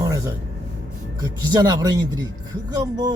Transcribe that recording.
그래서 그 기자나부랭이들이 그거 뭐.